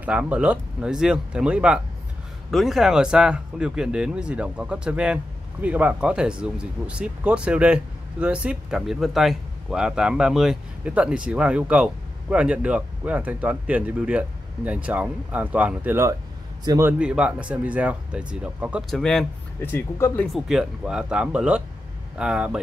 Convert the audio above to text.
A8 Plus nói riêng thế mới bạn. Đối với khách hàng ở xa không điều kiện đến với didongcaocap.vn, quý vị các bạn có thể sử dụng dịch vụ ship code COD, chúng tôi ship cảm biến vân tay của A830 đến tận địa chỉ khách hàng yêu cầu. Quý hàng nhận được, quý hàng thanh toán tiền cho bưu điện nhanh chóng, an toàn và tiện lợi. Xin cảm ơn quý vị bạn đã xem video tại didongcaocap.vn, địa chỉ cung cấp link phụ kiện của A8 Plus, A7.